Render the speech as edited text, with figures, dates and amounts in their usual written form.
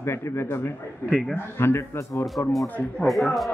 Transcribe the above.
Battery backup है। ठीक है। 100+ वर्कआउट मोड से। ओके।